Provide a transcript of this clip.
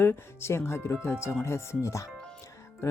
시행하기로 결정을 했습니다.